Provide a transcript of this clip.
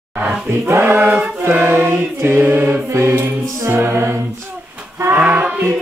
Happy birthday, dear Vincent. Happy.